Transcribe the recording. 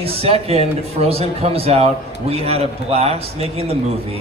Second, Frozen comes out. We had a blast making the movie.